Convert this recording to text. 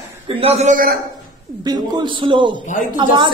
कितना स्लो करा? बिल्कुल स्लो भाई। तू।